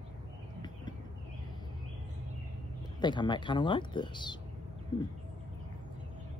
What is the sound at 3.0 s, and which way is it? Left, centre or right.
Speech, centre.